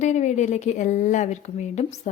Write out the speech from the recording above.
പുതിയൊരു വീഡിയോയിലേക്ക് എല്ലാവർക്കും വീണ്ടും.